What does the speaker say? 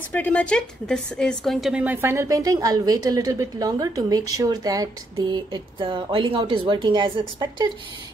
That's pretty much it. This is going to be my final painting. I'll wait a little bit longer to make sure that the oiling out is working as expected.